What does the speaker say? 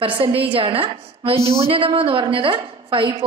Percentage ആണ്. അത് ന്യൂനതമം എന്ന് പറഞ്ഞത് 5.